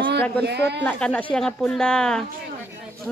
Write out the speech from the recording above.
Dragon fruit na kana siya nga pula.